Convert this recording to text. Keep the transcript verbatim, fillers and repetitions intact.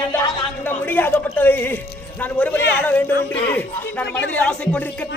இந்த முடியாகப்பட்டதை நான் ஒருவரே ஆள வேண்டும் என்று நான் மனதிலே ஆசை கொண்டிருக்க.